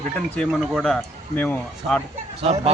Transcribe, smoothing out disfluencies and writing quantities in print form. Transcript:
Return చేయమని కూడా మేము.